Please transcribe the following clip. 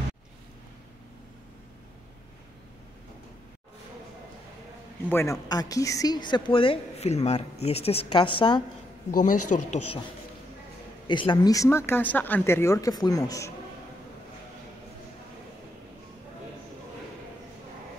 Bueno, aquí sí se puede filmar. Y esta es Casa Gómez Tortosa. Es la misma casa anterior que fuimos.